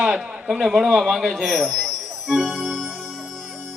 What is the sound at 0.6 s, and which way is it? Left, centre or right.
Music, centre.